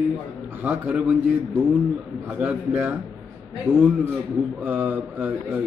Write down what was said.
हा खरं म्हणजे दोन भागातल्या दोन भू.